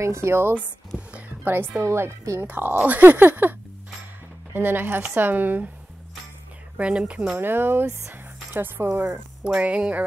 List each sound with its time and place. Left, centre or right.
0.0 s a woman's voice: right
1.9 s a woman's voice: right
2.4 s speech: right
4.6 s speech: right
6.8 s speech: right
7.3 s speech: right
8.1 s music: right
9.6 s speech: right